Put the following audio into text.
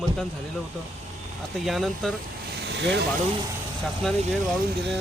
मतदान झालेलं होतं. आता यानंतर वेळ वाढवून शासनाने वेळ वाढवून दिल्यानंतर.